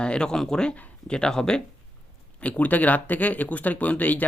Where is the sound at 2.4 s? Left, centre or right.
Left.